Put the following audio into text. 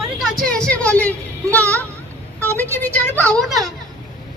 আমার কাছে এসে বলে, মা, আমি কি বিচার পাবো না?